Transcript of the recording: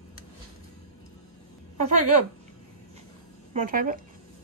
That's pretty good. Want to try it?